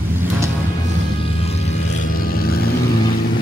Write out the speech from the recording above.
(no speech)